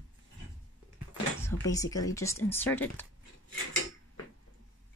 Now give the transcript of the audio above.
So basically just insert it.